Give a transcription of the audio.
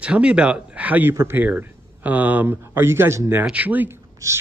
Tell me about how you prepared. Are you guys naturally